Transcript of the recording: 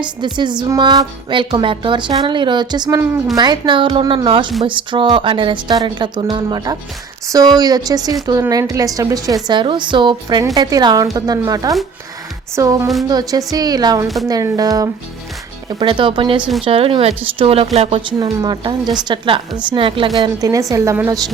This is Uma, welcome back to our channel. ఈరోజు వచ్చేసి మనం హిమాయత్ నగర్లో ఉన్న నాష్ బిస్ట్రో అనే రెస్టారెంట్లో ఉన్నాం అనమాట. సో ఇది వచ్చేసి 2019లో ఎస్టాబ్లిష్ చేశారు. సో ఫ్రంట్ అయితే ఇలా ఉంటుందన్నమాట. సో ముందు వచ్చేసి ఇలా ఉంటుంది. అండ్ ఎప్పుడైతే ఓపెన్ చేసి ఉంచారో, నేను వచ్చేసి 12 o'clock వచ్చిందనమాట. జస్ట్ అట్లా స్నాక్ లాగా ఏదైనా తినేసి వెళ్దామని వచ్చిన.